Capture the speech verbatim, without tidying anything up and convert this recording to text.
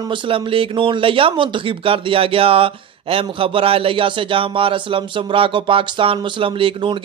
मुस्लिम league नून लैया मुंतखब कर दिया गया। अहम खबर है लैया से, जहां मेहर असलम समरा को पाकिस्तान मुस्लिम लीग नून।